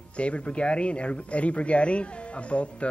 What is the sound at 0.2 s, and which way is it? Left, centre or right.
Speech, left.